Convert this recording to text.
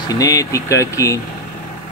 Cinética aquí.